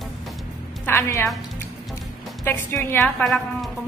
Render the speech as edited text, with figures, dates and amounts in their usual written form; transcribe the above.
Sa ano niya, texture niya, parang kang